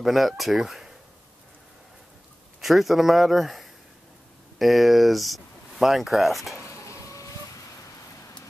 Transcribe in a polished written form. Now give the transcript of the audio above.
Been up to. Truth of the matter is Minecraft.